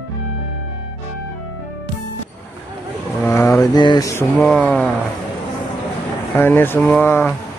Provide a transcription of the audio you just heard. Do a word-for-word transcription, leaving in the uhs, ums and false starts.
Nah, ini semua, nah, ini semua.